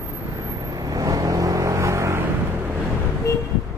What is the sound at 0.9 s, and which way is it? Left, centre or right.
Vehicle, right.